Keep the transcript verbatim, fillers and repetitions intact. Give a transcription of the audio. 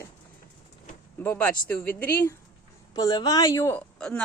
Бо, бачите, у відрі поливаю.